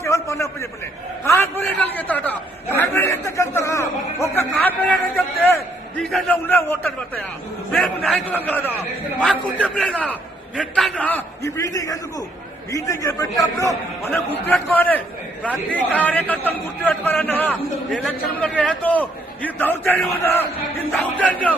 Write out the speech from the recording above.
ఎవరు పని అప్ప చెప్పలే. కార్పొరేటర్లు చేస్తారట. కార్పొరేటర్ చెప్తారా? ఒక్క కార్పొరేటర్ చెప్తే డివిజన్లో ఉన్న ఓట్లు పడతాయా? మేము నాయకులం కాదా? మాకు గుర్తింపు లేదా? ఎట్లన్నా ఈ మీటింగ్ ఎందుకు? మీటింగ్ పెట్టినప్పుడు మనం గుర్తుపెట్టుకోవాలి. ప్రతి కార్యకర్తను గుర్తుపెట్టుకోవాలన్నా. ఎలక్షన్ ముందర ఈ దౌర్జన్యం అన్నా, ఈ దౌర్జన్యం.